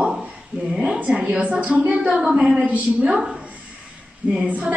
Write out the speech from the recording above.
예, 자, 이어서 정면도 한번 바라봐 주시고요. 네, 서다.